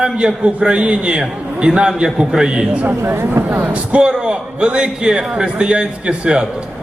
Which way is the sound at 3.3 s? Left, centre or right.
Right.